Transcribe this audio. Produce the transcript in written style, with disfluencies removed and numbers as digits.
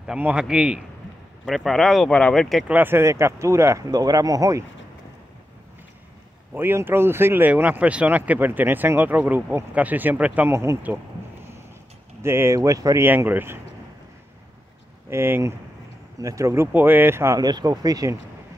Estamos aquí preparados para ver qué clase de captura logramos hoy. Voy a introducirle unas personas que pertenecen a otro grupo, casi siempre estamos juntos, de Westbury Anglers. En nuestro grupo es Let's Go Fishing.